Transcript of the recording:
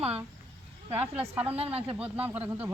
মা আসলে সালনের মানুষের বদনাম করে কিন্তু।